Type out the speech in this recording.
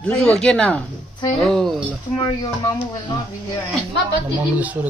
जुजु हो के ना? छैन। हो ल। Tomorrow your mama will not be here and मम्मीले सुरु।